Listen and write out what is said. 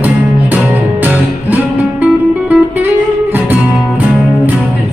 (no speech)